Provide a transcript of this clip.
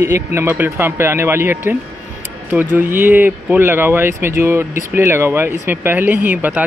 1 number platform पर आने वाली है ट्रेन। तो जो ये पोल लगा हुआ है, इसमें जो डिस्प्ले लगा हुआ है, इसमें पहले ही बता।